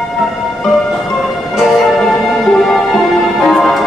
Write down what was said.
(no speech)